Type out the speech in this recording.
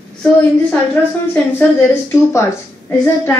So in this ultrasound sensor there is two parts. There is a